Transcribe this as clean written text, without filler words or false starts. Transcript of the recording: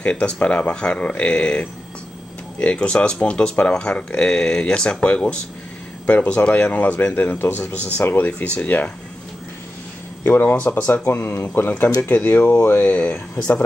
Tarjetas para bajar, que usabas puntos para bajar ya sea juegos, pero pues ahora ya no las venden, entonces pues es algo difícil ya. Y bueno, vamos a pasar con el cambio que dio esta.